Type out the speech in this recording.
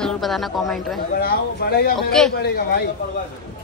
ज़रूर बताना कमेंट में। ओके।